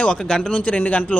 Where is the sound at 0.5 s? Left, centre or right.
Left.